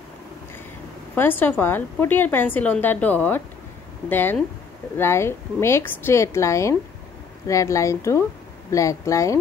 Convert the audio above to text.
First of all, put your pencil on the dot, then make straight line, red line to black line.